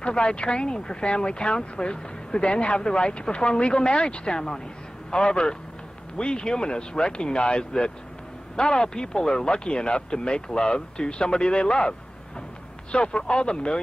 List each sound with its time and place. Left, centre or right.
0.0 s speech: left
12.9 s speech: left